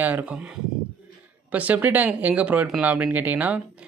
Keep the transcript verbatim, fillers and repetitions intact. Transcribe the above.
இருக்கும். இப்போ செப்டி டேங்க் எங்கே ப்ரொவைட் பண்ணலாம் அப்படின்னு கேட்டிங்கன்னா,